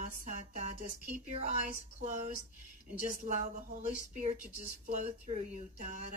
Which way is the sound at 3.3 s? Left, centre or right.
Right.